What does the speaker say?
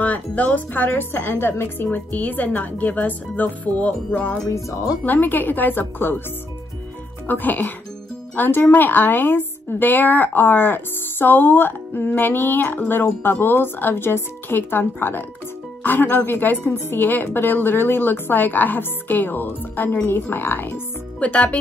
Those powders to end up mixing with these and not give us the full raw result. Let me get you guys up close. Okay. Under my eyes, there are so many little bubbles of just caked on product. I don't know if you guys can see it, but it literally looks like I have scales underneath my eyes. With that being